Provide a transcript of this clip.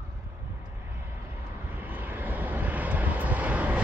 (no speech)